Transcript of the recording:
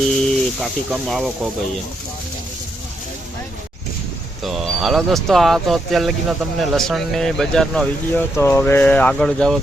काफ़ी कम आवक हो गई है। તો હાલો દોસ્તો, આ તો અત્યાર લગીનો તમને લસણની બજારનો વિડીયો. તો હવે આગળ જાઓ.